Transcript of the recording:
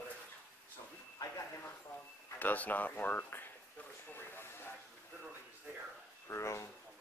Does not work. Room.